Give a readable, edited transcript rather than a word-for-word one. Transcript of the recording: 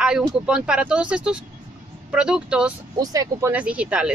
Hay un cupón para todos estos productos, usé cupones digitales.